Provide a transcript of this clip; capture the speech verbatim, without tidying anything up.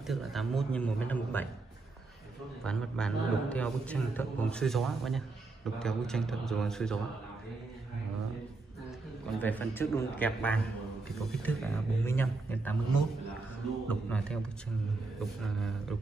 Thước là tám mươi mốt nhân một mét năm mươi bảy. Ván mặt bàn đục theo bức tranh thuận buồm xuôi gió các bác nhé, đục theo bức tranh thuận buồm xuôi gió. Đó. Còn về phần trước đôn kẹp bàn thì có kích thước là bốn mươi lăm nhân tám mươi mốt, đục là theo bức tranh, đục là đục.